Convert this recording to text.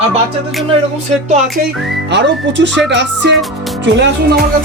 আর বাচ্চাদের জন্য এরকম সেট তো আছেই, আরও প্রচুর সেট আসছে, চলে আসুন আমার কাছে।